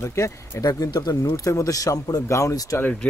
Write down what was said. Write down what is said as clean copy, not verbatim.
এটা কিন্তু আপনার নুটসের মধ্যে সম্পূর্ণ গাউন স্টাইলের।